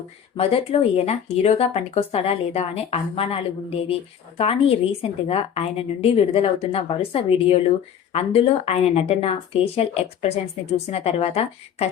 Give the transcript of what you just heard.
మొదట్లో ఈయన హీరోగా పనికొస్తాడా లేదా అనే అనుమానాలు ఉండేవి. కానీ రీసెంట్గా ఆయన నుండి విడుదలవుతున్న వరుస వీడియోలు, అందులో ఆయన నటన, ఫేషియల్ ఎక్స్ప్రెషన్స్ని చూసిన తర్వాత.